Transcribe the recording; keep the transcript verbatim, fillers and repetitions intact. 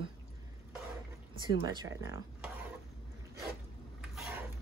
Too much right now.